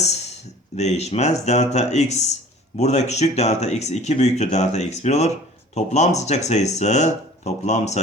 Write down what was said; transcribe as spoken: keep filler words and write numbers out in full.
Değişmez. Delta X burada küçük, delta X iki büyüktür delta X bir olur. Toplam sıcak sayısı toplam.